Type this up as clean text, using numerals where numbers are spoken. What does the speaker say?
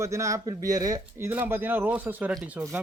பார்த்தீங்கன்னா apple beer. இதெல்லாம் பார்த்தீங்கன்னா ரோசஸ் வெரைட்டிஸ்.